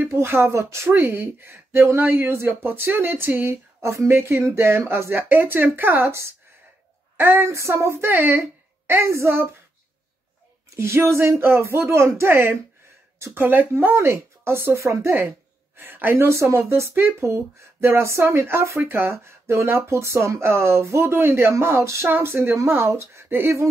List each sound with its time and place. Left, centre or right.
0.0 s speech: right
10.8 s speech: right